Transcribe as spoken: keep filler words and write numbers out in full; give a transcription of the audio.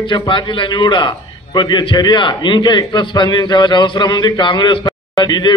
పార్టీలన్నీ కూడా కొద్దిగా చర్య ఇంకా ఎక్కువ స్పందించవలసిన అవసరం ఉంది. కాంగ్రెస్, బీజేపీ.